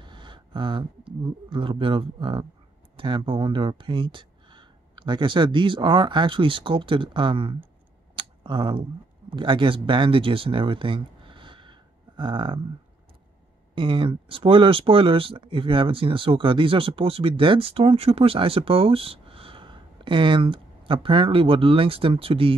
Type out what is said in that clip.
A little bit of tampo on their paint. Like I said, these are actually sculpted, I guess, bandages and everything. And spoilers, spoilers, if you haven't seen Ahsoka, these are supposed to be dead stormtroopers, I suppose. And apparently what links them to the